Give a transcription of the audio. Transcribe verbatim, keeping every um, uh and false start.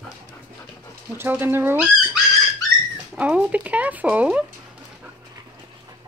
You told him the rules? Oh, be careful.